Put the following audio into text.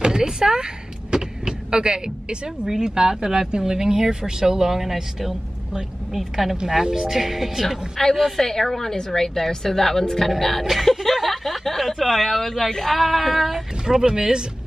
Melissa? Okay, is it really bad that I've been living here for so long and I still like need kind of maps to? No. I will say Erewhon is right there, so that one's kind of bad. That's why I was like, ah. The problem is,